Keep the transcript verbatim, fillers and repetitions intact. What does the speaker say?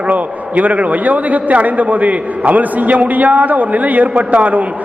இவர்கள் வயோதிகத்தை அடைந்த போது அமல் செய்ய முடியாத ஒரு நிலை ஏற்பட்டாலும்.